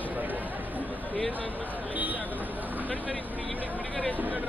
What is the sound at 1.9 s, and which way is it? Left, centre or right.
Speech, right.